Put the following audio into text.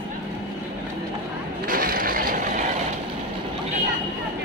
(no speech)